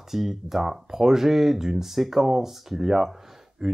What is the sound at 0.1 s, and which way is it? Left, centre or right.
Speech, centre.